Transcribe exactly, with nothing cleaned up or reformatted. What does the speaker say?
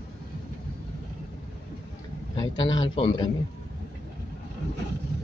Ahí están las alfombras, miren.